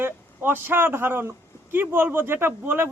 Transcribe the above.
অসাধারণ, কি বলবো, যেটা বলে।